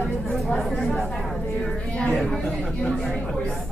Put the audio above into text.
Yeah.